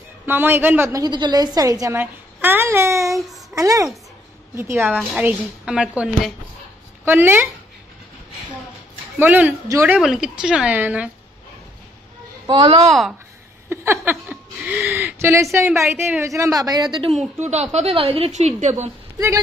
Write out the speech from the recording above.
মামা এখানে বদমাশিতে চলে এসেছে। আর এই যে আমার অ্যালেক্স, অ্যালেক্স গীতি বাবা, আর এই যে আমার কন্যে। কন্যে বলুন, জোরে বলুন, কিচ্ছু শোনা যায় না, বলো। চলে এসেছে আমি বাড়িতে। ভেবেছিলাম বাবাইরা তো একটু মুড টুড অফ হবে, বাবাইদের ট্রিট দেবো, দেখলাম।